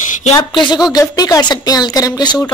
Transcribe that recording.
ये आप किसी को गिफ्ट भी कर सकते हैं अलकरम के सूट।